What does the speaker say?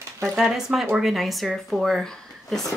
But that is my organizer for this.